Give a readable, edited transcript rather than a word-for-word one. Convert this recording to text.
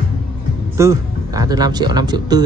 tư, giá từ 5 triệu, 5 triệu tư.